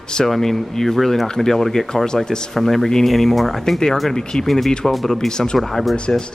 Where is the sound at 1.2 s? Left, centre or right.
Centre.